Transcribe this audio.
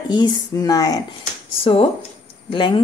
is 9. So length